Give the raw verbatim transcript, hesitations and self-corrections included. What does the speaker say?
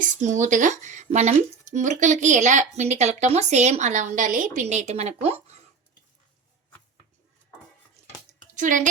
స్మూత్గా మనం మురుకులకి ఎలా పిండి కలుపుతామో సేమ్ అలా ఉండాలి పిండి అయితే మనకు. చూడండి.